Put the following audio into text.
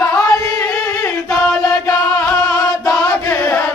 दा लगा दाग है।